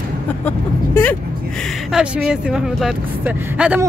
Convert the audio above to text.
بشوية سي محمد الله يعطيك الصحة. هذا.